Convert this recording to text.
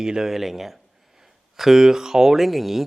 เลยอะไรเงี้ย คือเขาเล่นอย่างนี้